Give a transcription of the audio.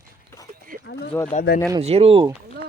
જો દાદા ને એનું જીરું.